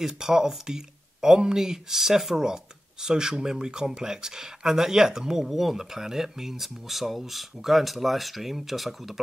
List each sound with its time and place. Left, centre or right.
0.0 s speech: centre